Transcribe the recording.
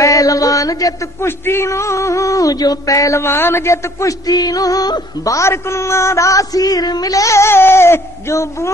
پہلوان جت کشتی نوں، جو پہلوان جت کشتی نوں، باہر کنوآں دا سیر ملے، جو۔